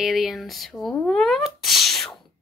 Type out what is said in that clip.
Aliens.